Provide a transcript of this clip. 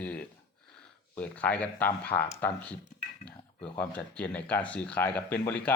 เปิดขายกันตามภาพตามคลิปนะฮะเพื่อความชัดเจนในการซื้อขายกับเป็นบริการ